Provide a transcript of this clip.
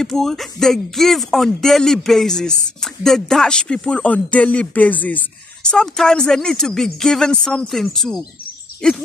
People, they give on daily basis. They dash people on daily basis. Sometimes they need to be given something too. It.